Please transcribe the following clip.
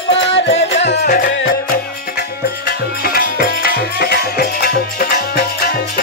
पार जाने।